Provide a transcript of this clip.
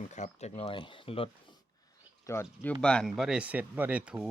ครับจักหน่อยรถ จอดอยู่บ้านบ่ได้เซ็ตบ่ได้ถู